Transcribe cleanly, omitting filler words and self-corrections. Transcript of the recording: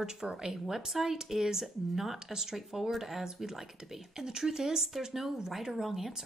For a website is not as straightforward as we'd like it to be. And the truth is, there's no right or wrong answer.